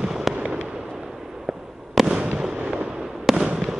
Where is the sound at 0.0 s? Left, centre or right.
Centre.